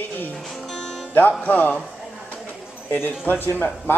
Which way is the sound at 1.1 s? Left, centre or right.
Left.